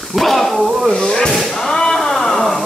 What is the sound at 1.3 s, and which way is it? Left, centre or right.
Whip, centre.